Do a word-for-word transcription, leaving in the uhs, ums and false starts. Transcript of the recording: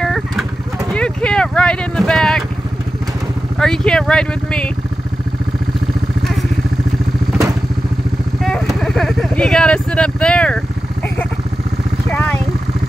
You can't ride in the back. Or you can't ride with me. You gotta sit up there. Trying.